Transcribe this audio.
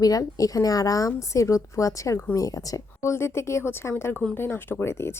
বিড়াল এখানে আরামসে রোদ পোয়াচ্ছে আর ঘুমিয়ে গেছে। ফুল দিতে গিয়ে হচ্ছে আমি তার ঘুমটাই নষ্ট করে দিয়েছি।